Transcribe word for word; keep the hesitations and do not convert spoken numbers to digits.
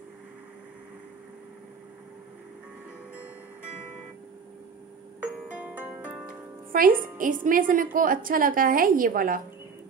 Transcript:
Friends, इसमें से मेरे को अच्छा लगा है ये वाला।